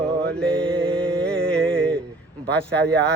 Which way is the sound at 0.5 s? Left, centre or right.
Right.